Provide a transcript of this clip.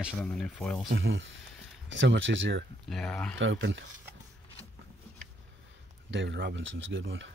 Nicer than the new foils. Mm-hmm. So much easier to open. David Robinson's a good one.